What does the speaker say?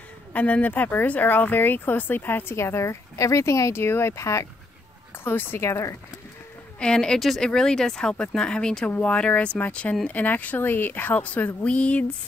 And then the peppers are all very closely packed together. Everything I do, I pack close together. And it really does help with not having to water as much, and actually helps with weeds.